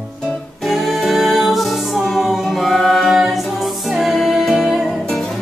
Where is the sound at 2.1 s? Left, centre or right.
Centre.